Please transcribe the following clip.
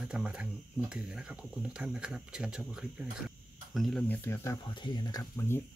น่าจะมาทางมือถือนะครับขอบคุณทุกท่านนะครับ เชิญชมคลิปได้เลยครับ วันนี้เรามี Toyota Porte นะครับ วันนี้